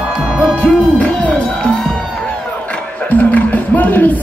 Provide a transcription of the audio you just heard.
Of Dru Hill. My name is